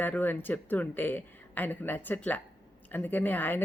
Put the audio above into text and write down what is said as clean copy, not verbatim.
అని చెప్తూ ఉంటే ఆయనకు నచ్చట్లా. అందుకని ఆయన.